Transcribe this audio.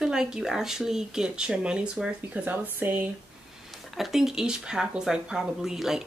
Feel like you actually get your money's worth, because I would say I think each pack was like probably like